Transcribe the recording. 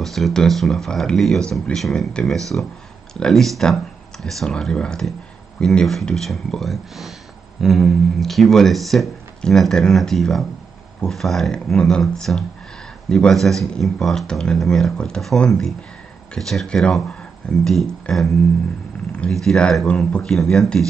Costretto nessuno a farli, io ho semplicemente messo la lista e sono arrivati, quindi ho fiducia in voi. Chi volesse, in alternativa, può fare una donazione di qualsiasi importo nella mia raccolta fondi, che cercherò di ritirare con un pochino di anticipo.